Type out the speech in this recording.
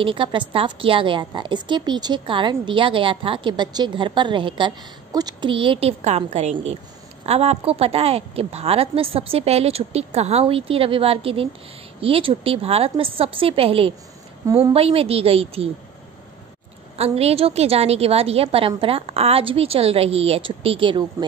देने का प्रस्ताव किया गया था। इसके पीछे कारण दिया गया था कि बच्चे घर पर रहकर कुछ क्रिएटिव काम करेंगे। अब आपको पता है कि भारत में सबसे पहले छुट्टी कहाँ हुई थी रविवार के दिन? ये छुट्टी भारत में सबसे पहले मुंबई में दी गई थी। अंग्रेज़ों के जाने के बाद यह परंपरा आज भी चल रही है छुट्टी के रूप में।